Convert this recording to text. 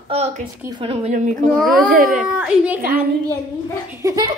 Oh, che schifo, non voglio mica vedere. I miei cani, vieni.